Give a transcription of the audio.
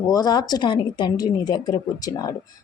ఓదార్చడానికి తండ్రి నీ దగ్గరకు వచ్చినాడు.